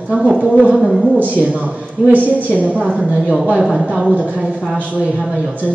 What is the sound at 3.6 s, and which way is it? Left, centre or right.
Speech, centre.